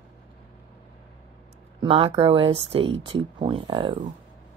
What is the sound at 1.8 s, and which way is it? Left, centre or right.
Speech, centre.